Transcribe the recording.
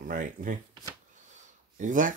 Right. Exactly.